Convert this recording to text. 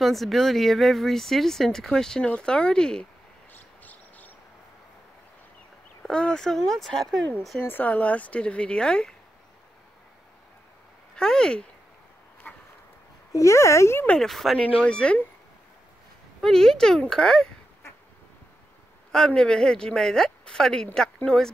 Responsibility of every citizen to question authority. Oh, so a lot's happened since I last did a video. Hey. Yeah, you made a funny noise then. What are you doing, Crow? I've never heard you make that funny duck noise.